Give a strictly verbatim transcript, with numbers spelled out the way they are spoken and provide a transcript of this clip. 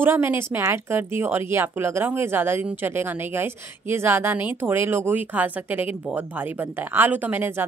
पूरा मैंने इसमें ऐड कर दी। और ये आपको लग रहा होगा ज़्यादा दिन चलेगा, नहीं गाइस, ये ज़्यादा नहीं, थोड़े लोगों ही खा सकते हैं, लेकिन बहुत भारी बनता है। आलू तो मैंने ज़्यादा।